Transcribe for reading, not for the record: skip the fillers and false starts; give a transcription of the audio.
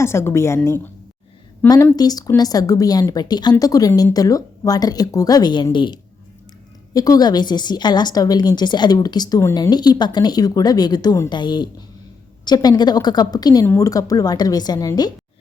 ఆ సగ్గుబియ్యాన్ని మనం తీసుకున్న సగ్గుబియ్యాన్ని బట్టి అంతకు రెండింతలు వాటర్ ఎక్కువగా వేయండి. ఎక్కువగా వేసేసి అలా స్టవ్ వెలిగించేసి అది ఉడికిస్తూ ఉండండి. ఈ పక్కనే ఇవి కూడా వేగుతూ ఉంటాయి. చెప్పాను కదా, ఒక కప్పుకి నేను 3 కప్పులు వాటర్ వేసానండి.